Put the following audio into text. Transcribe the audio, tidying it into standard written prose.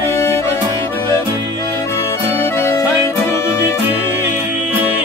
Foi muito feliz, sem tudo que tinha.